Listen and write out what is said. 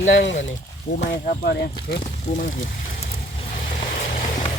นั่งแบบนี้ ปูไหมครับว่าเนี่ยปูไหมสิ